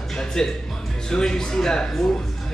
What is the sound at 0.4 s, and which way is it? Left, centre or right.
A man's voice, centre.